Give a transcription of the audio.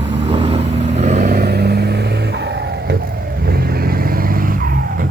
(no speech)